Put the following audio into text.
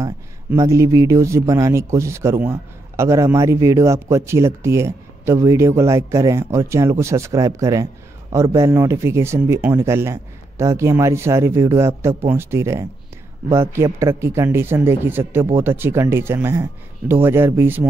मैं अगली वीडियोस भी बनाने की कोशिश करूँगा। अगर हमारी वीडियो आपको अच्छी लगती है तो वीडियो को लाइक करें और चैनल को सब्सक्राइब करें और बेल नोटिफिकेशन भी ऑन कर लें ताकि हमारी सारी वीडियो आप तक पहुंचती रहे। बाकी आप ट्रक की कंडीशन देख ही सकते हो, बहुत अच्छी कंडीशन में है। 2020।